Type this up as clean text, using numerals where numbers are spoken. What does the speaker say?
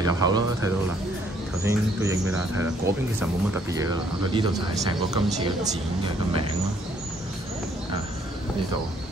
入口咯，睇到啦。頭先都影俾大家睇啦。嗰邊其實冇乜特別嘢噶啦。佢呢度就係成個今次嘅展嘅個名啦。啊，呢度。